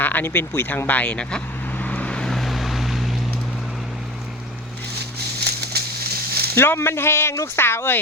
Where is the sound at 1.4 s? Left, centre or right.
Left.